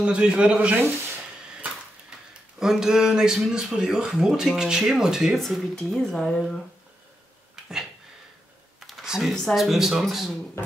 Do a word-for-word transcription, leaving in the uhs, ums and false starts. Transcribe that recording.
Natürlich weiter verschenkt. Und äh, Next Mindestparty auch. Vortic Chemotape. C B D-Salbe. Zehn, zwölf Songs.